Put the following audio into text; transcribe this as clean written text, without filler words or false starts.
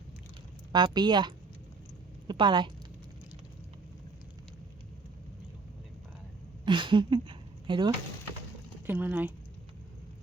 ปลาปีอะ หรือปลาอะไร ไม่รู้เรียกปลาอะไร ให้ดู ขึ้นมาหน่อย